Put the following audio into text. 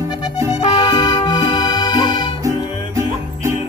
Que me entierre.